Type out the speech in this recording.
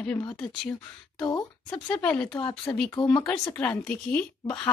भी बहुत अच्छी हूँ। तो सबसे पहले तो आप सभी को मकर संक्रांति की।